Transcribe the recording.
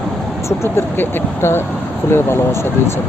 ছোটদেরকে একটা ফুলের ভালোবাসা দিয়েছেন।